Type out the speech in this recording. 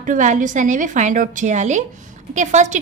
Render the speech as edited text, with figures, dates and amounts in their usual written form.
Two values అనేవి find out చేయాలి. Okay, first.